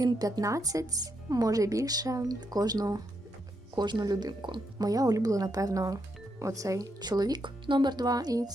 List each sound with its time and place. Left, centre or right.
0.0 s speech: right
3.8 s speech: right
4.9 s speech: right